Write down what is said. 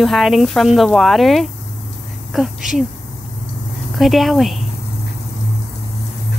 You hiding from the water? Go, shoo. Go that way.